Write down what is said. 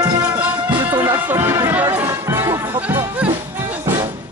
C'est ton accent qui déconne. Je comprends pas.